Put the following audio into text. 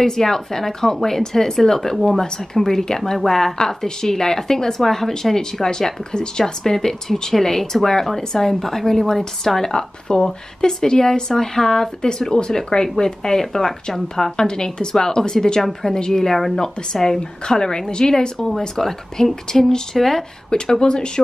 Cozy outfit, and I can't wait until it's a little bit warmer so I can really get my wear out of this gilet. I think that's why I haven't shown it to you guys yet, because it's just been a bit too chilly to wear it on its own, but I really wanted to style it up for this video, so I have. This would also look great with a black jumper underneath as well. Obviously the jumper and the gilet are not the same colouring. The gilet's almost got like a pink tinge to it, which I wasn't sure